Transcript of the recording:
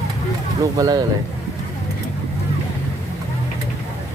ลูกเบ้อเร่อเลย